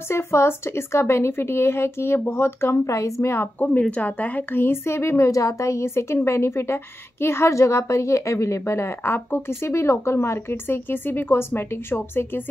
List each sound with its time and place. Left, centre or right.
0.1 s a woman's voice: left
3.5 s a woman's voice: left